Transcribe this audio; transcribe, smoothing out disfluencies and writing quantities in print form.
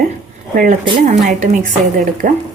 വെള്ളത്തിൽ നന്നായിട്ട് മിക്സ് ചെയ്തെടുക്കുക.